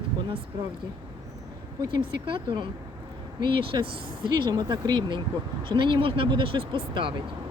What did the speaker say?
Насправді. Потім сікатором ми її ще зріжемо так рівненько, що на ній можна буде щось поставити.